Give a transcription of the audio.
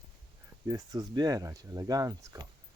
Jest co zbierać, elegancko.